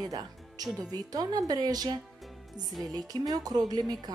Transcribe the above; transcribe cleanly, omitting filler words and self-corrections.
Čudovito nabrežje z velikimi okroglimi.